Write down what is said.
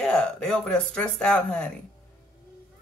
Yeah, they over there stressed out, honey.